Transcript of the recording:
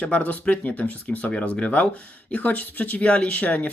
Bardzo sprytnie tym wszystkim sobie rozgrywał i choć sprzeciwiali się nie